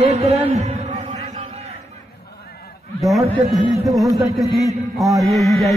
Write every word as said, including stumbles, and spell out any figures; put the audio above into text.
एक रन दौड़ के से हो सकती थी और ये विजय।